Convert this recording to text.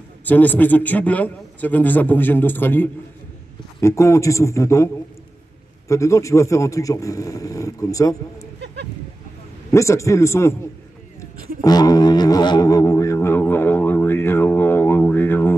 C'est une espèce de tube là, ça vient des aborigènes d'Australie. Et quand tu souffles dedans, enfin dedans tu dois faire un truc genre comme ça. Mais ça te fait le son.